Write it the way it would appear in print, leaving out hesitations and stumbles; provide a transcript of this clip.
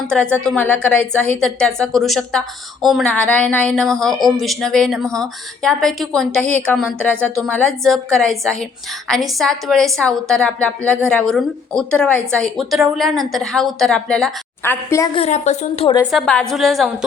मंत्राचा तुम्हाला करायचा आहे तर त्याचा करू शकता. ओम नारायणाय नमः, ओम विष्णवे नमः यापैकी कोणत्याही एका मंत्राचा तुम्हाला जप करायचा आहे आणि 7 वेळेस हा उतारा आपल्या आपल्या घरावरून उतरवायचा आहे. उतरवल्यानंतर हा उतारा आपल्याला आपल्या घरापासून थोडंसं बाजूला जाऊन.